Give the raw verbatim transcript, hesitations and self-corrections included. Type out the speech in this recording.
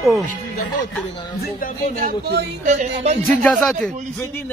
Oh. Nzinzi aza te.